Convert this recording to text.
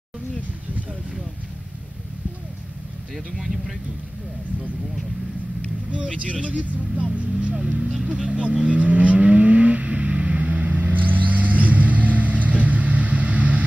Да я думаю, они пройдут. Притирочку. Остановиться вот там уже в начале. Там.